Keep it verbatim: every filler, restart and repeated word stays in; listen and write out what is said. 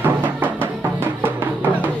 (no speech)